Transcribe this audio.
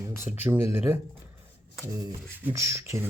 Mesela cümleleri 3 kelime.